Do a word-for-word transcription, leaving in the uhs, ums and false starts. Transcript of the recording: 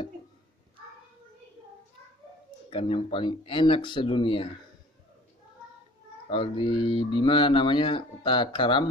Ikan yang paling enak sedunia. Kalau di Bima namanya uta karam.